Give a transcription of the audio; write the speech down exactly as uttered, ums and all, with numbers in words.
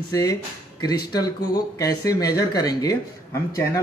से क्रिस्टल को कैसे मेजर करेंगे। हम चैनल।